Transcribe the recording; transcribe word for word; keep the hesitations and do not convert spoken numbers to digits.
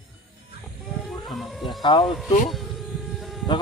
শোনো, দেখাও একটু।